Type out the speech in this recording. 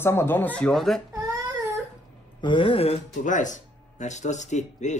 Samo donosi ovde. Pogledaj se. Znači, to si ti, vidiš?